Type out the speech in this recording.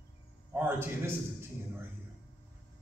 R10, this is a 10 right here.